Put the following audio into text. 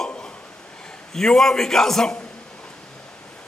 యువ వికాసం.